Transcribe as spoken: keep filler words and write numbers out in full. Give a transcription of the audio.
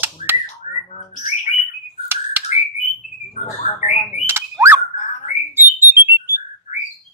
Buntute sakmono. Iki malah prontolan nih.